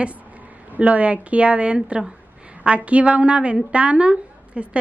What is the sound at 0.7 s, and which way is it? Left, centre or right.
A woman's voice, right.